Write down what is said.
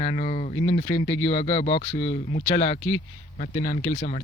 ನಾನು ಇನ್ನೊಂದು ಫ್ರೇಮ್ ತೆಗೆಯುವಾಗ ಬಾಕ್ಸ್ ಮುಚ್ಚಳ ಹಾಕಿ ಮತ್ತೆ ನಾನು ಕೆಲಸ ಮಾಡ್ತೇನೆ.